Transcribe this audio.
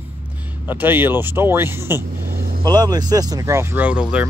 I'll tell you a little story. My lovely assistant across the road over there,